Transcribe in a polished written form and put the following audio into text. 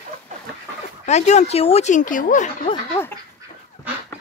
Пойдемте, утеньки. О, о, о.